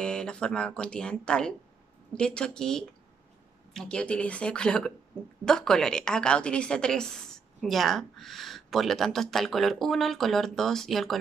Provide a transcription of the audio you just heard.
La forma continental. De hecho aquí utilicé dos colores. Acá utilicé tres, ya. Por lo tanto está el color 1, el color 2 y el color